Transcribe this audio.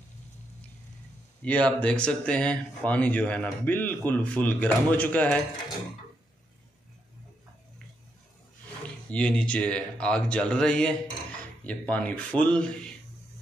ये आप देख सकते हैं पानी जो है ना बिल्कुल फुल गर्म हो चुका है। ये नीचे आग जल रही है, ये पानी फुल।